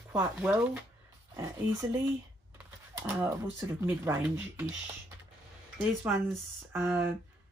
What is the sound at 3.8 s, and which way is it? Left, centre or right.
Speech, centre.